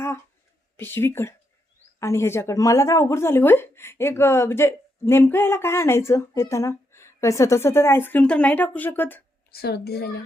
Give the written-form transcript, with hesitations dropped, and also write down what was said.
पिशवीकड आणि ह्याच्याकडं मला तर अवघड झाले होय. एक म्हणजे नेमकं याला काय आणायचं येताना? काय सतत सतत आईस्क्रीम तर नाही टाकू शकत. सर्दी झाल्या.